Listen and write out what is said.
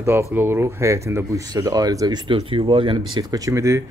Daxil oluruq. Həyətində bu hissədə ayrıca üst örtüyü var, yəni bisetka kimidir.